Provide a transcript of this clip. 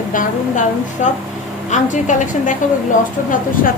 দারুণ দারুণ সব আংটির কালেকশন দেখাবো। এগুলো অষ্টধাতুর সাথে।